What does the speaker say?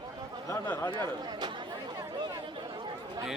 రాజుగారు.